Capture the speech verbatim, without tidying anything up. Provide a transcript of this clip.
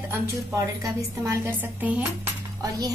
अमचूर powder का भी इस्तेमाल कर सकते हैं। और ये।